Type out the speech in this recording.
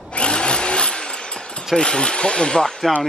Take them, put them back down.